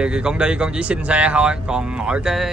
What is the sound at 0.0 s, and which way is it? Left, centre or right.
Speech, centre.